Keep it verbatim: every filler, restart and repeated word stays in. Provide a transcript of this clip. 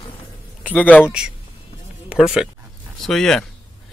to the gauge. Perfect. So yeah.